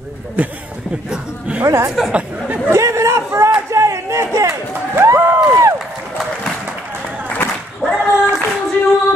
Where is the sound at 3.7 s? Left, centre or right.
Right.